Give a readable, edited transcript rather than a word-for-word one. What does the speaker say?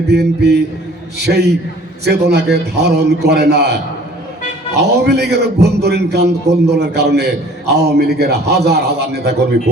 BNP সেই চেতনাকে ধারণ করে না। আওয়ামী লীগের অভ্যন্তরীণ কোন্দলের কারণে আওয়ামী লীগের হাজার হাজার নেতাকর্মী।